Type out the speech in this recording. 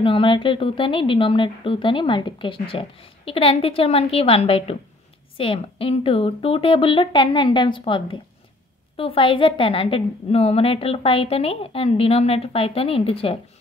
Numerator 2తోని denominator 2తోని multiplication చేయాలి. ఇక్కడ ఎంత ఇచ్చారు మనకి? 1/2. సేమ్ ఇంటూ 2 టేబుల్లో 10 ఎన్ టైమ్స్ పోద్ది. 2 5 జా 10, అంటే న్యూమరేటర్ 5తోని అండ్ డినోమినేటర్ 5తోని ఇంటూ చేయాలి.